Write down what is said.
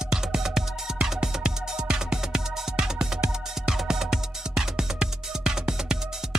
(no speech)